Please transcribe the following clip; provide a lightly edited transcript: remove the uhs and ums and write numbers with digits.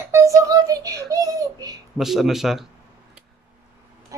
I'm so happy. Mas ano siya.